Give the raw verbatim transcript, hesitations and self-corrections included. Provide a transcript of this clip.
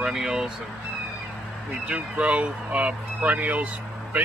Perennials, and we do grow uh, perennials.